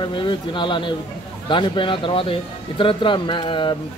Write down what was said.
ఏవి తినాలనే దానిపైన, తర్వాత ఇతరత్ర.